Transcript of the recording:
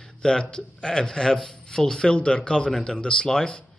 That have fulfilled their covenant in this life.